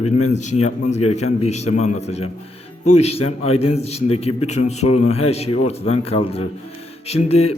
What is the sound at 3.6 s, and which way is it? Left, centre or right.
A man's voice, left.